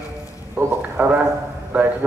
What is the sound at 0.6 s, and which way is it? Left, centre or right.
Speech, right.